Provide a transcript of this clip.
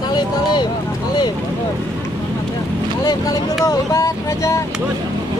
Salim, salim, salim. Salim, salim dulu, Ibat, Raja.